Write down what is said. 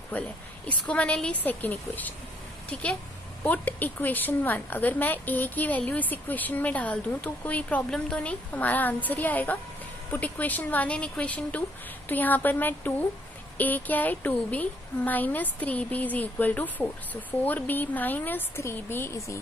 Equal है। इसको मैंने ली सेकेंड इक्वेशन, ठीक है। Put equation 1, अगर मैं a की वैल्यू इस इक्वेशन में डाल दूं तो कोई प्रॉब्लम तो नहीं, हमारा आंसर ही आएगा। Put equation 1 in equation 2, तो यहाँ पर मैं 2 a क्या है 2b minus 3b is equal to 4, so 4b minus 3b is